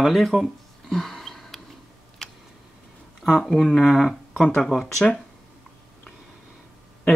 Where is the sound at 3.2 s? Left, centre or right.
Centre.